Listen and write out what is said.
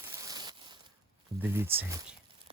Подивіться, які.